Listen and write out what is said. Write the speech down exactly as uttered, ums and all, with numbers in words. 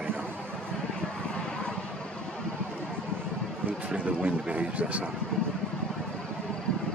Hopefully the wind behaves itself.